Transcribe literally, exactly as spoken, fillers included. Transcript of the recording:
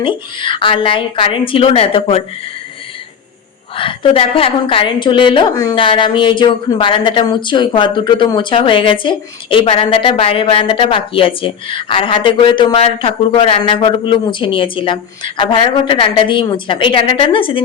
নেই। আর line current ছিল না এতক্ষণ। তো দেখো এখন কারেন্ট চলে এলো। আর আমি এই যে ওখান বারান্দাটা মুছছি, ওই ঘর দুটো তো মোছা হয়ে গেছে, এই বারান্দাটা বাইরের বারান্দাটা বাকি আছে। আর হাতে করে তোমার ঠাকুরঘর রান্নাঘরগুলো মুছে নিয়েছিলাম, আর ভাড়ার ঘরটা ডান্ডা দিয়েই মুছলাম। এই ডান্ডাটা না সেদিন।